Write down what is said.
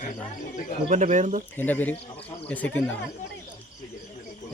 മൂപ്പന്റെ പേരെന്തോ? എന്റെ പേര് എസക്കിന്നാണ്.